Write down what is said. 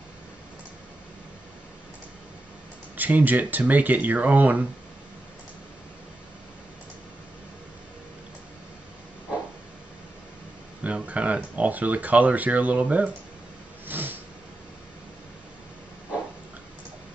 Change it to make it your own. You know, kind of alter the colors here a little bit.